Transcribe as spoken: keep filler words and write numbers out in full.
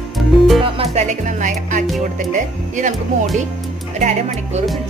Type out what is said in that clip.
അപ്പോൾ മസാലയൊക്കെ നന്നായി ആക്കി കൊടുത്തിട്ടുണ്ട്. ഇനി നമുക്ക് മൂടി ഒരു അരമണിക്കൂർ ഫ്രിഡ്ജിൽ.